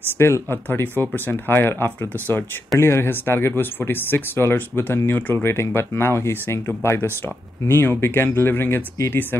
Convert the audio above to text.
Still a 34% higher after the surge. Earlier, his target was $46 with a neutral rating, but now he's saying to buy the stock. NIO began delivering its ET7